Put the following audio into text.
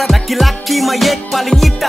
Laki-laki mayek paling ita.